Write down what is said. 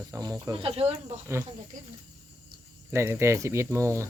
2 โมงครึ่ง มันกระเทินบ่ คันจะขึ้น ได้ตั้งแต่ 11 โมง